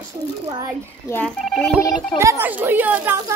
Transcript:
Actually play. Yeah, Green Unicorn. That's actually, that's.